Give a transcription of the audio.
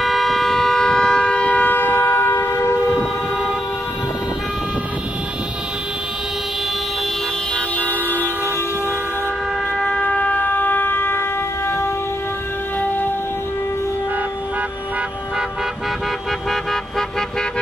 (no speech)